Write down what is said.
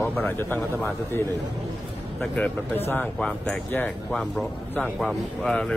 ว่าเมื่อไหร่จะตั้งรัฐบาลสักทีหนึ่ง ถ้าเกิดมันไปสร้างความแตกแยกความสร้างความ